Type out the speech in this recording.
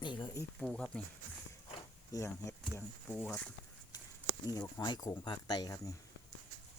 นี่ก็อีปูครับนี่ เอียงเห็ดเอียงปูครับ นี่บักหอยโขงภาคใต้ครับนี่